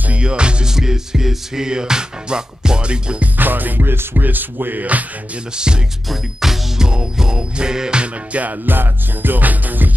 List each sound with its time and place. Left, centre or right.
0.2 s music: right
0.7 s music: centre
3.3 s music: right
3.9 s music: right
4.2 s music: right
6.0 s music: centre
6.9 s music: centre
8.0 s music: right
8.6 s music: right